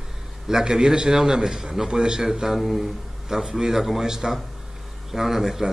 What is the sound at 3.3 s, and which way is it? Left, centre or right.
A man's voice, centre.